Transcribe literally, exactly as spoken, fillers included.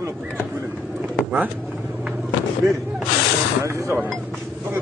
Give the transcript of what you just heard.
Hein?